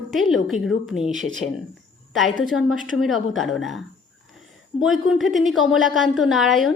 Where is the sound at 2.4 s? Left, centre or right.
Centre.